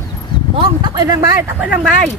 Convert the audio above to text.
Mon, tóc em đang bay, tóc em đang bay.